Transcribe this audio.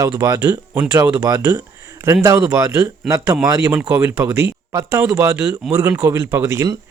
Ward, 1வது ward, 2வது ward Natham Mariamman கோவில் பகுதி, 10வது வார்டு முருகன் கோவில் பகுதியில்.